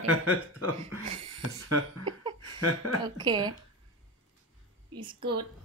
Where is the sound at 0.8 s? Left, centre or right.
Centre.